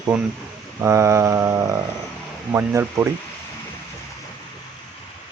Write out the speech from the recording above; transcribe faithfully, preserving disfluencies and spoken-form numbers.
Spoon മഞ്ഞൾപ്പൊടി.